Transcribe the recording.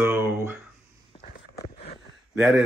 So that